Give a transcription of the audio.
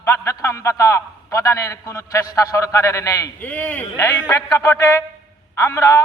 বেতন ভাতা প্রদানের কোনো চেষ্টা সরকারের নেই। এই প্রেক্ষাপটে আমরা।